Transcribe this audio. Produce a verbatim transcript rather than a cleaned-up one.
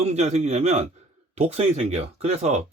문제가 생기냐면 독성이 생겨요. 그래서.